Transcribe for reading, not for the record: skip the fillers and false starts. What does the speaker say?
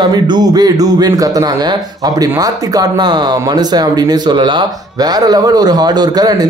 டூபே டூபேன்னு கத்துனாங்க. அப்படி மாத்தி காட்டினா மனுஷன் அப்படின்னு சொல்லலாம். வேற லெவல் ஒரு hard worker. And.